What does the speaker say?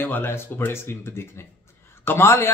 वाला है इसको बड़े स्क्रीन पे देखने। कमाल यार।